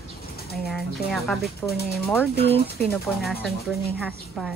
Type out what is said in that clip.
Ayan, pinakabit po niya yung moldings, pinupunasan po ni husband.